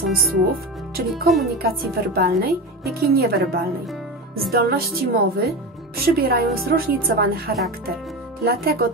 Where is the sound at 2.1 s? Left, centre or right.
Right.